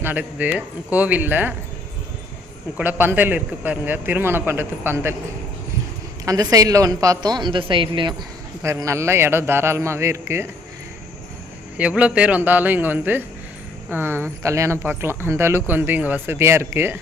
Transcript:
நடக்குது கோவிலில். கூட பந்தல் இருக்குது பாருங்கள், திருமணம் பண்ணுறது பந்தல். அந்த சைடில் ஒன்று பார்த்தோம், இந்த சைட்லேயும் பாருங்க, நல்ல இடம் தாராளமாகவே இருக்குது. எவ்வளோ பேர் வந்தாலும் இங்கே வந்து கல்யாணம் பார்க்கலாம். அந்த அளவுக்கு வந்து இங்கே வசதியாக இருக்குது.